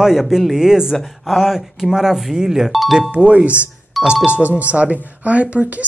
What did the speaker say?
Olha, beleza, ai, que maravilha. Depois as pessoas não sabem, ai, por que